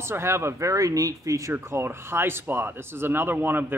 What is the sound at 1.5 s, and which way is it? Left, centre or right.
Speech, right.